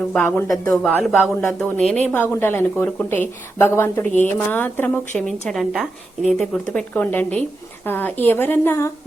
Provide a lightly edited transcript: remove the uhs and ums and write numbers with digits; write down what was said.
బాగుండద్దు, వాళ్ళు బాగుండద్దు, నేనే బాగుండాలని కోరుకుంటే భగవంతుడు ఏమాత్రము క్షమించడంట. ఇదైతే గుర్తుపెట్టుకోండి. ఎవరన్నా.